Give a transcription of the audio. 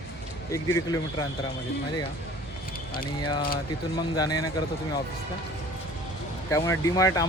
1-1.5 kilometre अंतरामध्ये, माहिती आहे का? आणि तिथून मग जाणं येणं करतो तुम्ही ऑफिसला. त्यामुळे डीमार्ट.